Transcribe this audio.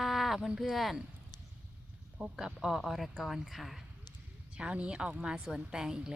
เพื่อนๆ พบกับออรกรค่ะ เช้านี้ออกมาสวนแตงอีก